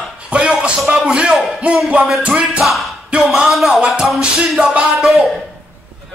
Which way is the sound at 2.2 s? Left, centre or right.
Right.